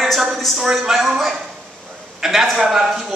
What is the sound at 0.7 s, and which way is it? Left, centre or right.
Speech, centre.